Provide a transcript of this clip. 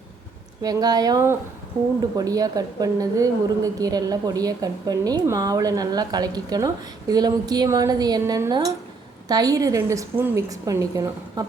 வெங்காயம், பூண்டு பொடியாக கட் பண்ணது, முருங்கைக்கீரை எல்லாம் பொடியாக கட் பண்ணி மாவில் நல்லா கலக்கிக்கணும். இதில் முக்கியமானது என்னென்னா தயிர் 2 ஸ்பூன் மிக்ஸ் பண்ணிக்கணும்.